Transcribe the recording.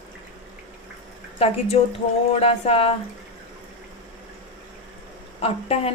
ताकि जो थोड़ा सा आटा है।